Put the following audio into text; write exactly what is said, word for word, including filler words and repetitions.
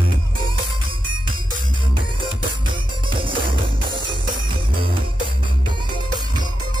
(no speech)